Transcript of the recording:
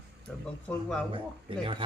แต่บางคนว่าโอ้ เป็นแนวทาง